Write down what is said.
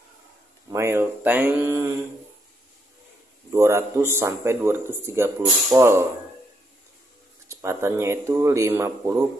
Mail tank 200 sampai 230 volt. Kecepatannya itu 50.